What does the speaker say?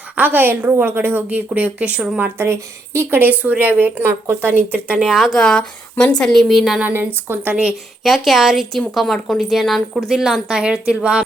ಆಗ ಎಲ್ಲರೂ ಒಳಗಡೆ ಹೋಗಿ ಕುಡಿಯೋಕ್ಕೆ ಶುರು ಮಾಡ್ತಾರೆ. ಈ ಕಡೆ ಸೂರ್ಯ ವೇಟ್ ಮಾಡ್ಕೊಳ್ತಾ ನಿಂತಿರ್ತಾನೆ. ಆಗ ಮನಸ್ಸಲ್ಲಿ ಮೀನಾನ ನೆನೆಸ್ಕೊತಾನೆ. ಯಾಕೆ ಆ ರೀತಿ ಮುಖ ಮಾಡ್ಕೊಂಡಿದ್ಯಾ, ನಾನು ಕುಡ್ದಿಲ್ಲ ಅಂತ ಹೇಳ್ತಿಲ್ವಾ?